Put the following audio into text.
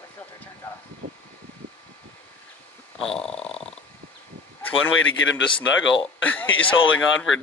The filter turned off. Aww. It's one way to get him to snuggle. He's holding on for